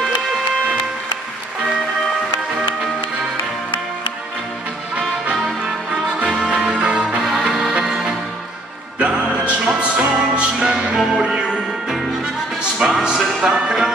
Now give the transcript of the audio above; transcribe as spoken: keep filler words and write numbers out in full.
Daleč ob sončnem morju sva se takrat.